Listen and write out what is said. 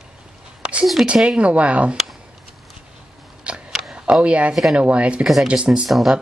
Seems to be taking a while. Oh yeah, I think I know why. It's because I just installed